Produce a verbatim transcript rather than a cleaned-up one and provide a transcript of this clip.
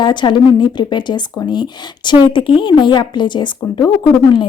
చలిమిడిని prepare చేసుకొని చేతికి నెయ్యి అప్లై చేసుకుంటూ కుడుముల్ని.